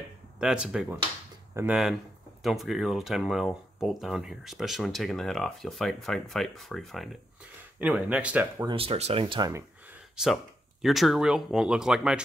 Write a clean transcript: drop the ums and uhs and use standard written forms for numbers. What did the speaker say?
That's a big one. And then don't forget your little 10 mil bolt down here, especially when taking the head off. You'll fight and fight and fight before you find it. Anyway, next step, we're going to start setting timing. So your trigger wheel won't look like my